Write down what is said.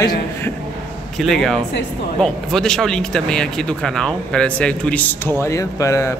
Que legal. Essa é a história. Bom, vou deixar o link também aqui do canal para ser Arthur História, para